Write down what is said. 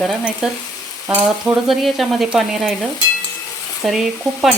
करा, नाहीतर थोडं जरी याच्यामध्ये पाणी राहिलं तरी खूप पाणी.